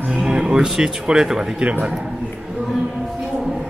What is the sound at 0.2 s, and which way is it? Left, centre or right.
Speech, centre.